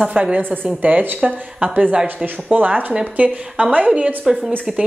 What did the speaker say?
Fragrância sintética, apesar de ter chocolate, né? Porque a maioria dos perfumes que tem